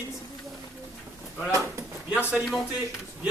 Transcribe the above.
Voilà, bien s'alimenter, bien.